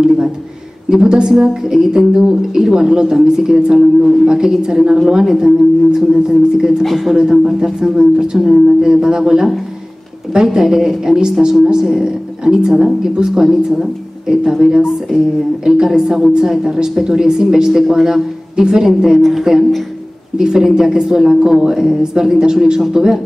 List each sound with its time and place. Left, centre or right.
0.8 s a woman's voice: right
6.8 s speech: centre
7.2 s speech: centre
14.9 s speech: centre
15.6 s speech: centre